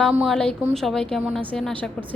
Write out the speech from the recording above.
আসসালামু আলাইকুম, সবাই কেমন আছেন? আশা করছি।